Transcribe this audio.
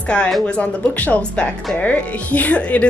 Sky was on the bookshelves back there. It